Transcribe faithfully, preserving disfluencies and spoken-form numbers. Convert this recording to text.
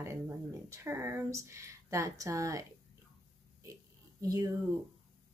In layman terms, that uh, you.